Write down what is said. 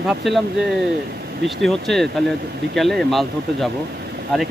ভাবছিলাম যে বৃষ্টি হচ্ছে, তাহলে বিকালে মাছ ধরতে যাব। আর।